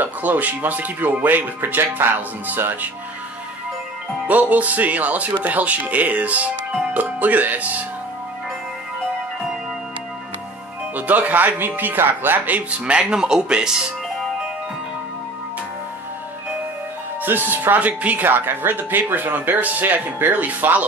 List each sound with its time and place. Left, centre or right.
0.0 s speech: right
4.3 s speech: right
11.0 s speech: right
17.2 s speech: right